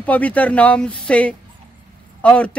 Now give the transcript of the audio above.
पवित्र नाम से और।